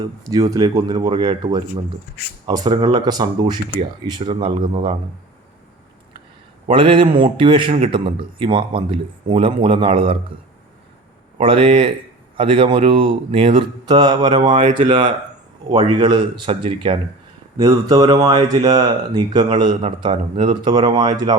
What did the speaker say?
ജീവിതത്തിലേക്ക് ഒന്നിനു പുറകെയായിട്ട് വരുന്നുണ്ട്. അവസരങ്ങളിലൊക്കെ സന്തോഷിക്കുക, ഈശ്വരൻ നൽകുന്നതാണ്. വളരെയധികം മോട്ടിവേഷൻ കിട്ടുന്നുണ്ട് ഈ മന്തിൽ മൂലനാളുകാർക്ക്. വളരെ അധികം ഒരു നേതൃത്വപരമായ ചില വഴികൾ സഞ്ചരിക്കാനും നേതൃത്വപരമായ ചില നീക്കങ്ങൾ നടത്താനും നേതൃത്വപരമായ ചില